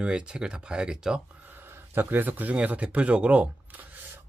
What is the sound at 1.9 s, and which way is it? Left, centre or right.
Speech, right.